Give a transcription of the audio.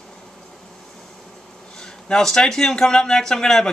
Now stay tuned, coming up next I'm going to have a